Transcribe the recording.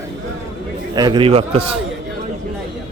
Agri works.